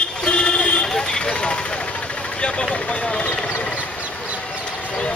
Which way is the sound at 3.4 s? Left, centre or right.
Left.